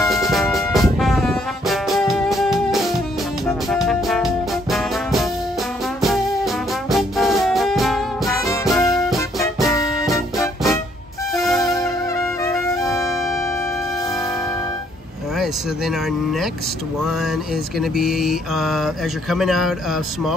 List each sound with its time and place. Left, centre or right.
0.0 s music: centre
17.7 s speech: centre